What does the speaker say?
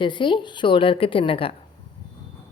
వచ్చేసి షోల్డర్కి తిన్నగా.